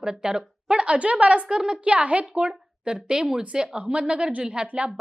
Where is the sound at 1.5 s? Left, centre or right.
Right.